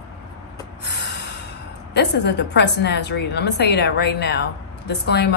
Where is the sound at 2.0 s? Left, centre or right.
Left.